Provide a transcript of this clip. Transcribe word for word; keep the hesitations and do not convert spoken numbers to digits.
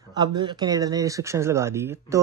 अब कनाडा ने रिस्ट्रिक्शंस लगा दी तो।